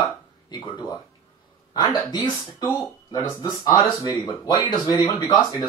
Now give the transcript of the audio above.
Equal to R. And these two, that is this R is variable. Why it is variable? Because it is